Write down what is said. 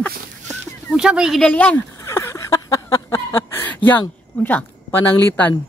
Unsa may gidalian? Yang. Unsa? Pananglitan.